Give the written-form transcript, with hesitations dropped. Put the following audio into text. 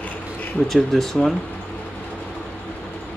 which is this one.